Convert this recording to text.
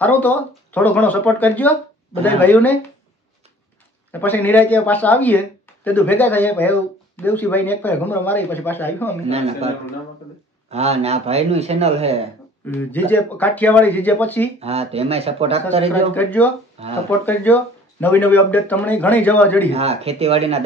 સારું, તો થોડો ઘણો સપોર્ટ કરજો બધા ભાઈઓને. પછી નિરાંતે પાછા આવીએ તે તો ભેગા થઈએ. ભાઈ દેવસીભાઈને એક ફેરે ઘુમરો મારી પછી પાછા આવ્યો અમે. ના ના, હા, ના ભાઈનું ચેનલ હે જીજે કાઠિયાવાડી જીજે પછી. હા, તો એમાંય સપોર્ટ આપતા રહેજો, કરજો, સપોર્ટ કરજો. નવી નવી અપડેટ તમને ઘણી જવા જડી. હા, ખેતીવાડીના.